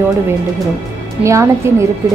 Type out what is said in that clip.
வேண்டுகிறோம். ஞானத்தின் இருப்பிட.